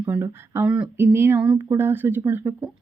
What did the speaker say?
ಅವನು ಇನ್ನೇನು ಅವನು ಕೂಡ ಸೂಜಿ ಪೋಣಿಸ್ಬೇಕು.